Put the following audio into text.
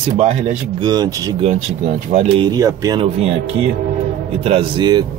Esse bairro ele é gigante, gigante, gigante. Valeria a pena eu vir aqui e trazer.